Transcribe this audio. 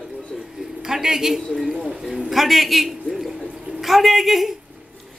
カレギカレギカレギ。